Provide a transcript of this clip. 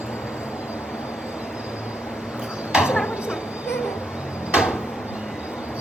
বেশি বড় করিস না।